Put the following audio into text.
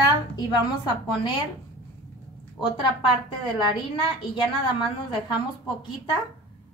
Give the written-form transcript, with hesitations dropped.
Y vamos a poner otra parte de la harina y ya nada más nos dejamos poquita.